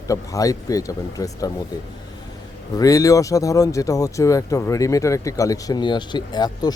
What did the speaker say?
একটা ভাইব পেয়ে যাবেন ড্রেসটার মধ্যে। রিয়েলি অসাধারণ। যেটা হচ্ছে একটা রেডিমেডের একটি কালেকশন নিয়ে আসছি। এত